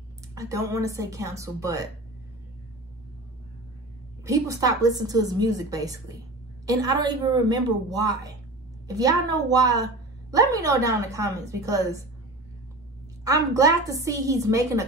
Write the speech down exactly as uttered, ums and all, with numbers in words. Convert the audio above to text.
I don't want to say cancel, but people stopped listening to his music basically. And I don't even remember why. If y'all know why, let me know down in the comments, because I'm glad to see he's making a